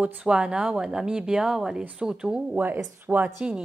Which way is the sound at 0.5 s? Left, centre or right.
Centre.